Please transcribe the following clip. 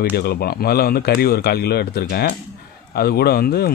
வீடியோக்குள்ளே போகலாம். முதல்ல வந்து கறி ஒரு 1/4 கிலோ எடுத்திருக்கேன். அது கூட வந்து